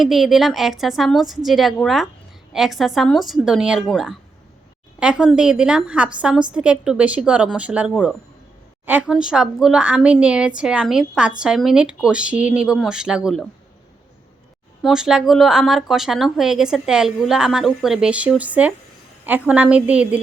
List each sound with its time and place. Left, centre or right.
0.0 s speech: centre
14.8 s speech: centre